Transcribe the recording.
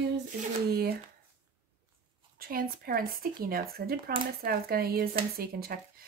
Use the transparent sticky notes. I did promise that I was going to use them so you can check.